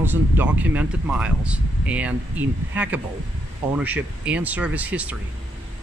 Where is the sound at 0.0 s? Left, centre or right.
Centre.